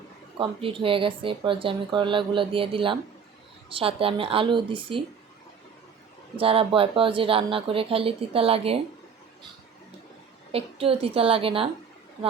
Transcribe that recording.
Complete হয়ে গেছে। এরপর যে আমি করলাগুলো দিয়ে দিলাম, সাথে আমি আলুও দিছি। যারা ভয় পাও যে রান্না করে খাইলে তিতা লাগে, একটুও তিতা লাগে না।